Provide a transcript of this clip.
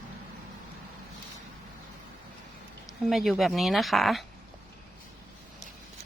ให้มาอยู่แบบนี้นะคะ